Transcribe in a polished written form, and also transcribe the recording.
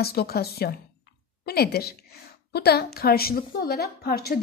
Translokasyon. Bu nedir? Bu da karşılıklı olarak parça